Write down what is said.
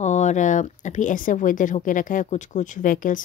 और अभी ऐसे वेदर होके रखा है, कुछ कुछ व्हीकल्स।